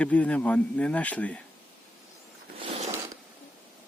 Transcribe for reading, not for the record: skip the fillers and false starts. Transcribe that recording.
Грибів нема, не знайшли.